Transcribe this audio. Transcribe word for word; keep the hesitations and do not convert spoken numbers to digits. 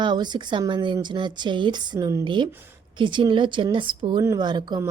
హౌస్కి సంబంధించిన చైర్స్ నుండి కిచెన్లో చిన్న స్పూన్ వరకు.